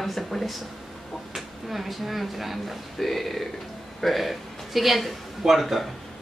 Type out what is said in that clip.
No sé por eso. No, a mí se me metieron en verde. Siguiente. Cuarta.